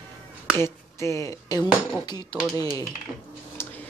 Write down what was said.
Es un poquito de.